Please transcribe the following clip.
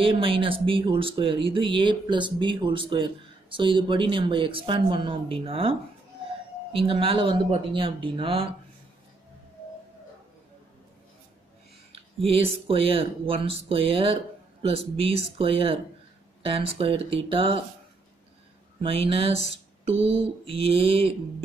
A minus b whole square, இது a plus b whole square. So இது படி நம்ம எக்ஸ்பேண்ட் பண்ணோம் அப்படின்னா இங்கே மேலே வந்து பார்த்தீங்க அப்படின்னா a square 1 square plus b square tan square theta minus 2ab.